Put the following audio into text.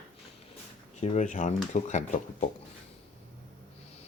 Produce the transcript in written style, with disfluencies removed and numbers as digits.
คิดว่าช้อนซุปขันสกปรก